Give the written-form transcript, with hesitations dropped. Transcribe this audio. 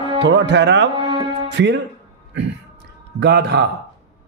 थोड़ा ठहराव, फिर गाधा।